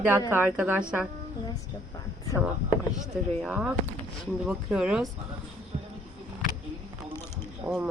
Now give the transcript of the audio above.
Bir dakika arkadaşlar. Yavaş kapat. Tamam, açtı Rüya. Şimdi bakıyoruz. Olmadı.